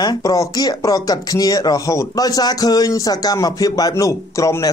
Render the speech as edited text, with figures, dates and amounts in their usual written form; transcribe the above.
ប្រកៀកប្រកិតគ្នារហូត។ ដោយសារឃើញសកម្មភាពបែបនោះ ក្រុមអ្នក